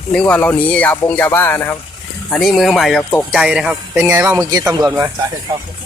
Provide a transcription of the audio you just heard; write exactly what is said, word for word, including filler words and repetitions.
นึกว่าเราหนียาบงยาบ้านะครับ อันนี้มือใหม่แบบตกใจนะครับ เป็นไงบ้างเมื่อกี้ตำรวจมา ใช่ครับ